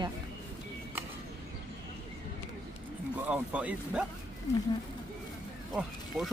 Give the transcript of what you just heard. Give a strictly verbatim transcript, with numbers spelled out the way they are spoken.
Go out for it, ba? Mhm. Oh.